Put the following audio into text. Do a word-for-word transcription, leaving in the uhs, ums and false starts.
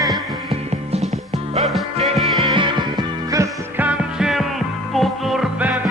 Öfkeliyim, kıskancım, budur ben.